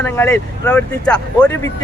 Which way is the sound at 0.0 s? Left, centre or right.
Centre.